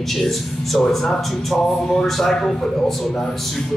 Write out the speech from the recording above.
Inches. So it's not too tall of a motorcycle, but also not a super